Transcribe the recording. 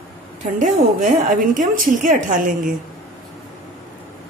ठंडे हो गए, अब इनके हम छिलके हटा लेंगे।